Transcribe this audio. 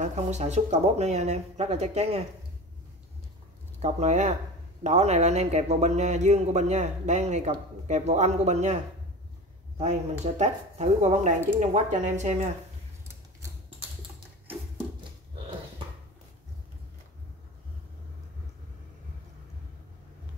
Không có xài xúc cà bóp nữa nha anh em, rất là chắc chắn nha. Cọc này á, đỏ này là anh em kẹp vào bình nha, dương của bình nha, đen thì kẹp vào âm của bình nha. Đây mình sẽ test thử qua bóng đèn 900W cho anh em xem nha.